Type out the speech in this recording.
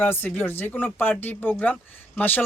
আছে ভিউয়ার্স, যে কোনো পার্টি প্রোগ্রাম মাশাআল্লাহ।